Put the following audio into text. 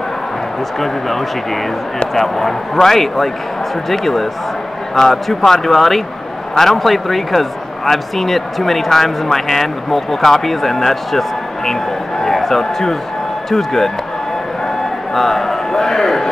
Yeah, this goes to the OCG, it's at 1. Right, like, it's ridiculous. 2 Pot of Duality. I don't play 3 because I've seen it too many times in my hand with multiple copies, and that's just painful. Yeah. So two's good.